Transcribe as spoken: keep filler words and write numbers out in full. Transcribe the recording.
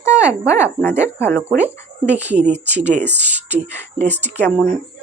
তাও একবার আপনাদের ভালো করে দেখিয়ে দিচ্ছি ড্রেসটি ড্রেসটি কেমন।